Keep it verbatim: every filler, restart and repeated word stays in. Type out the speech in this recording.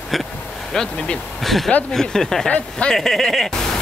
Rör inte min bild. Rör inte min bild. Rör inte.